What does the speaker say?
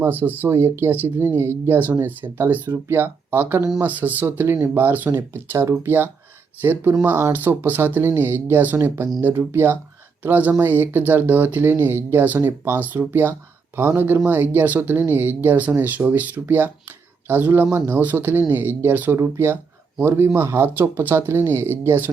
681થી લઈને 1147 રૂપિયા, વાંકાનેરમાં 600થી લઈને 1250 રૂપિયા, જેતપુરમાં 850થી લઈને 1115 રૂપિયા, તળાજામાં 1010થી લઈને 1105 રૂપિયા, ભાવનગરમાં 1100થી લઈને 1124 રૂપિયા, રાજુલામાં 900થી લઈને 1100 રૂપિયા, મોરબીમાં 750થી લઈને 1100.